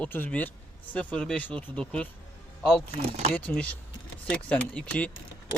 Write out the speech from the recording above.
31 0539 670 82.